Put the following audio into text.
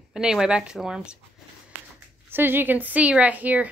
But anyway, back to the worms. So as you can see right here,